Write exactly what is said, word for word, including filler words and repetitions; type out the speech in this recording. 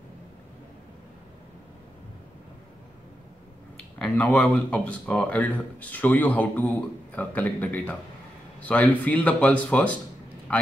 And now I will uh, I will show you how to uh, collect the data. So I will feel the pulse first.